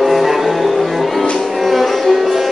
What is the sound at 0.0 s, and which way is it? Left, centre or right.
Music, centre.